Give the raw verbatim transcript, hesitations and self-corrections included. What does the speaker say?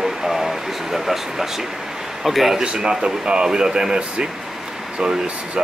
Uh, this is a dashi. dashi. Okay. Uh, this is not the, uh, without M S G. So this is. Uh,